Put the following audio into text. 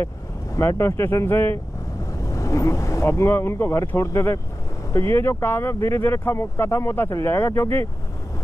Metro station से अपना उनको घर छोड़ते थे। तो ये जो काम है धीरे धीरे खत्म होता चल जाएगा, क्योंकि।